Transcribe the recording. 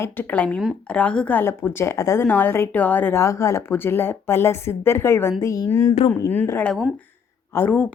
ஞாயிற்றுக்கிழமையும் ராகுகால பூஜை, அதாவது 4:30 to 6 ராகுகால பூஜையில் பல சித்தர்கள் வந்து இன்றளவும்.